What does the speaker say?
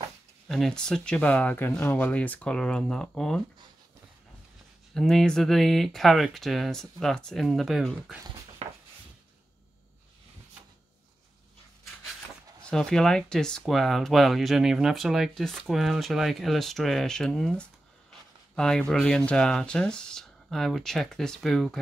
And it's such a bargain. Oh, well, here's colour on that one. And these are the characters that's in the book. So if you like Discworld, well, you don't even have to like Discworld, you like illustrations by a brilliant artist, I would check this book.